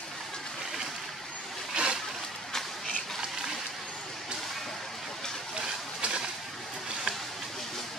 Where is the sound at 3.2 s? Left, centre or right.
Centre.